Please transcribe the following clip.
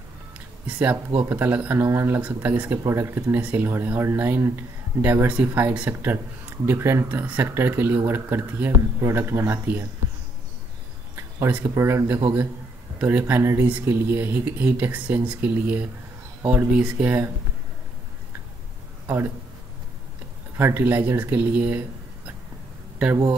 इससे आपको अनुमान लग सकता है कि इसके प्रोडक्ट कितने सेल हो रहे हैं। और 9 diversified sector, different sector के लिए वर्क करती है, प्रोडक्ट बनाती है। और इसके प्रोडक्ट देखोगे तो रिफाइनरीज के लिए, हीट एक्सचेंज के लिए, और भी इसके है, और फर्टिलाइजर्स के लिए, टर्बो।